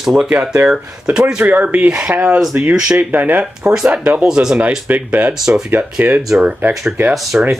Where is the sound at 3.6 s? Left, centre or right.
Centre.